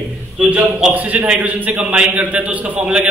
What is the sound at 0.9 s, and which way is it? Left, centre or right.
A man's voice, right.